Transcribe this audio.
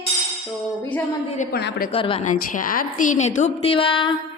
તો બીજા મંદિરે પણ આપણે કરવાના છે આરતી ને ધૂપ દીવા.